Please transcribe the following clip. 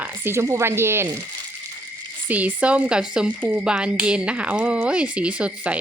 สีชมพูบานเย็น สีส้มกับชมพูบานเย็นนะคะ โอ้ยสีสดใส